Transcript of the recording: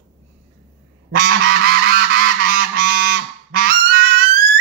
(no speech)